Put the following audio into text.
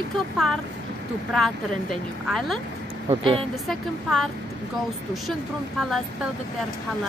Part to Prater and Danube Island. Okay. And the second part goes to Schönbrunn Palace, Belvedere Palace.